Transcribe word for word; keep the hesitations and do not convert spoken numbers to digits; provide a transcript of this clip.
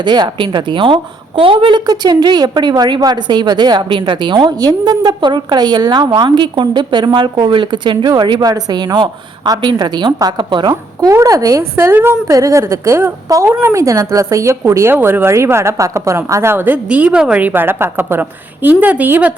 அப்படின்றதையும், கோவிலுக்கு சென்று எப்படி வழிபாடு செய்வது அப்படின்றதையும், எந்தெந்த பொருட்களை எல்லாம் வாங்கி கொண்டு பெருமாள் கோவிலுக்கு சென்று வழிபாடு செய்யணும் அப்படின்றதையும் பார்க்க போகிறோம். கூடவே செல்வம் பெருகிறதுக்கு பௌர்ணமி தினத்தில் செய்யக்கூடிய ஒரு வழிபாடை பார்க்க போகிறோம். அதாவது தீப வழிபாடை பார்க்க போகிறோம். இந்த தீபத்தை